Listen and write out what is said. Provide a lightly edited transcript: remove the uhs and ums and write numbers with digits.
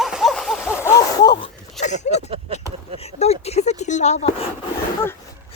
너 이 개새끼 일로 와봐.